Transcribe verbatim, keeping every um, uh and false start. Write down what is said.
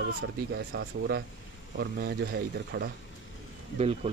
वो सर्दी का एहसास हो रहा है और मैं जो है इधर खड़ा बिल्कुल।